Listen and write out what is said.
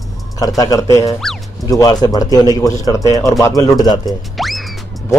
खर्चा करते हैं, जुगाड़ से भर्ती होने की कोशिश करते हैं और बाद में लुट जाते हैं।